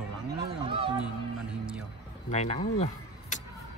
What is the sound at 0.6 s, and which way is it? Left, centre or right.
Speech, centre.